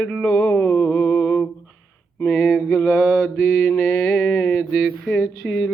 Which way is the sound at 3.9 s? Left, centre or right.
Centre.